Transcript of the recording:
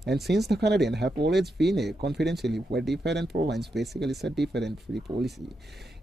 And since the Canadian have always been a confidentially where different provinces basically set different free policy.